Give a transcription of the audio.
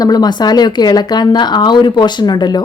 നമ്മൾ മസാലയൊക്കെ ഇളക്കാവുന്ന ആ ഒരു പോർഷൻ ഉണ്ടല്ലോ,